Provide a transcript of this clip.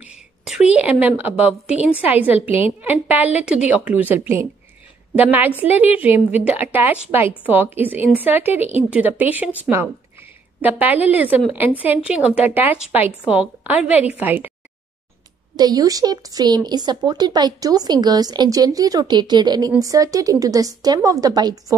3 mm above the incisal plane and parallel to the occlusal plane. The maxillary rim with the attached bite fork is inserted into the patient's mouth. The parallelism and centering of the attached bite fork are verified. The U-shaped frame is supported by two fingers and gently rotated and inserted into the stem of the bite fork.